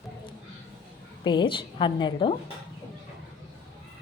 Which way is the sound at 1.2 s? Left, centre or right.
Centre.